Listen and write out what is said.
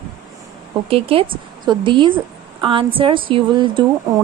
Okay kids, so these answers you will do.